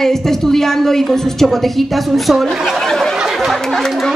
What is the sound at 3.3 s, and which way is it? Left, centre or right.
Chatter, centre.